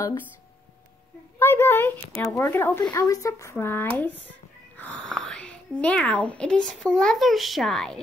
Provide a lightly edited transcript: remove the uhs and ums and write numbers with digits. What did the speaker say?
Hugs. Bye-bye. Now we're going to open our surprise. Now it is Fluttershy.